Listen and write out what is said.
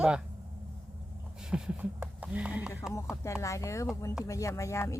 บ่ อันนี้ก็เขามาขอบใจหลายเด้อบ่บุญที่มาเยี่ยมมายามอีก.